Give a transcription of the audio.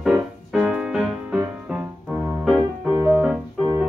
(no speech)